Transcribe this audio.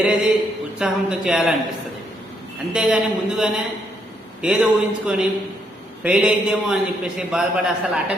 వేరేది ఉత్సాహంతో చేయాలనిపిస్తుంది. అంతేగాని ముందుగానే ఏదో ఊహించుకొని ఫెయిల్ అయిద్దేమో అని చెప్పేసి బాధపడి అసలు.